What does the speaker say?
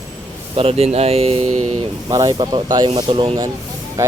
Para din ay marami pa po tayong matulungan.